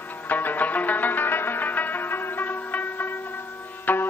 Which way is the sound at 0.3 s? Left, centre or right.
Left.